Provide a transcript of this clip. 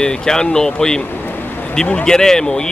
Che hanno poi divulgheremo.